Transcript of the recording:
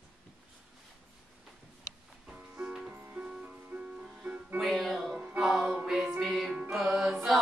We'll always be Buzz.